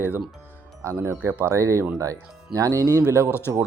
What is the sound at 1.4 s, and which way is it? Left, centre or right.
Speech, right.